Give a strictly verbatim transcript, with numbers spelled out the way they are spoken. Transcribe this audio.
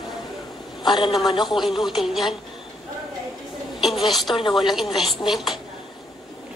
Para naman akong inutil niyan. Investor na walang investment.